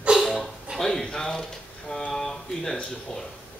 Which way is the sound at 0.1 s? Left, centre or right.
Centre.